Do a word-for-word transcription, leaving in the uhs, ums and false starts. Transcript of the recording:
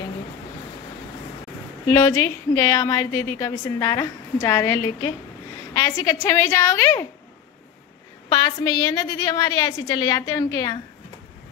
लो जी, गया हमारी दीदी का भी सिंदारा, जा रहे हैं लेके। ऐसी कच्छे में ही जाओगे? पास में ही है ना दीदी हमारी, ऐसी चले जाते हैं उनके यहाँ।